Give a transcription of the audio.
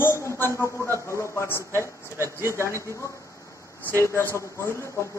କେଉଁ କମ୍ପାନୀର କେଉଁଟା ଭଲ ପାର୍ଟସ୍ ଥାଏ, ସେଇଟା ଯିଏ ଜାଣିଥିବ ସେଇଟା ସବୁ କହିଲେ।